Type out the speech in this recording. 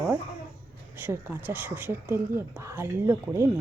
কাঁচা সর্ষের তেল দিয়ে ভালো করে।